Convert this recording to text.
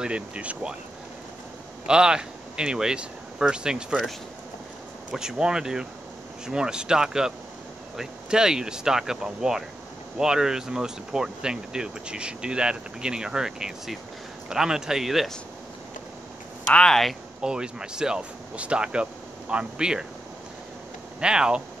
Didn't do squat. Anyways, first things first. What you want to do is you want to stock up. They tell you to stock up on water. Water is the most important thing to do, but you should do that at the beginning of hurricane season. But I'm going to tell you this. I always myself will stock up on beer. Now,